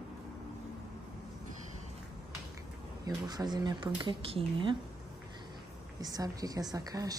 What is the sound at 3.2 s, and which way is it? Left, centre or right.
A woman's voice, centre.